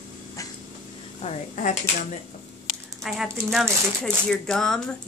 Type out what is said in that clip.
All right, I have to numb it. I have to numb it because your gum,